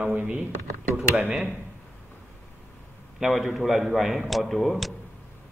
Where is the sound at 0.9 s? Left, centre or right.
Right.